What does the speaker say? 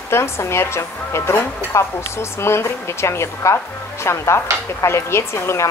Să mergem pe drum cu capul sus, mândri de ce am educat și am dat pe calea vieții în lumea.